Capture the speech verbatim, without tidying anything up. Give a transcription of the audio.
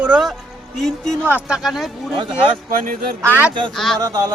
पोरं तीन तीन वाजता का नाही पुरी आज हाच पाणी जर आज- दोनच्या सुमारात आला.